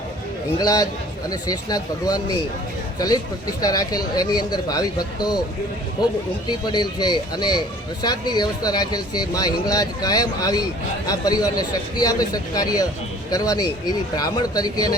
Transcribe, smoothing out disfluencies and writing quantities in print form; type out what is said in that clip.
હિંગળાજ અને શેષનાથ ભગવાનની ચલિત પ્રતિષ્ઠા રાખેલ, એની અંદર ભાવિ ભક્તો ખૂબ ઉમટી પડેલ છે અને પ્રસાદની વ્યવસ્થા રાખેલ છે. મા હિંગળાજ કાયમ આવી આ પરિવારને શક્તિ આપે સત્કાર્ય કરવાની એવી બ્રાહ્મણ તરીકે.